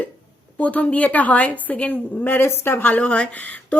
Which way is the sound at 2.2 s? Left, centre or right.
Left.